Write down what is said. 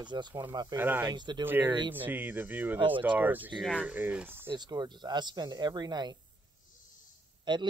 That's one of my favorite things to do in the evening. I guarantee the view of the stars here is... It's gorgeous. I spend every night at